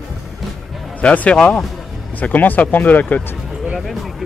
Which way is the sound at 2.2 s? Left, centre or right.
Left.